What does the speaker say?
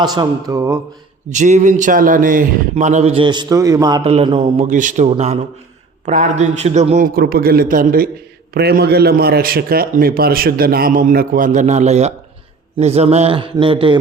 విశ్వాసంతో జీవించాలని మనవి చేస్తూ ఈ మాటలను ముగిస్తూ ఉన్నాను. ప్రార్థించుదము. కృపగల తండ్రి, ప్రేమగల మా రక్షక, మీ పరిశుద్ధ నామమునకు వందనాలయ. నిజమే, నేటి